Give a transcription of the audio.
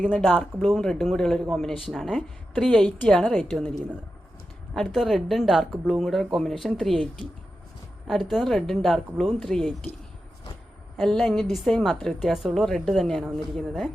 Dark ബ്ലൂവും റെഡും കൂടിയുള്ളൊരു കോമ്പിനേഷനാണ്. 380 ആണ് റേറ്റ് വന്നിരിക്കുന്നത്. അടുത്ത റെഡും ഡാർക്ക് ബ്ലൂവും കൂടെ കോമ്പിനേഷൻ 380. അടുത്തത് റെഡും ഡാർക്ക് ബ്ലൂവും 380. എല്ലാം ഇനി ഡിസൈൻ മാത്രമേ വ്യത്യാസമുള്ളൂ. റെഡ് തന്നെയാണ് വന്നിരിക്കുന്നത്.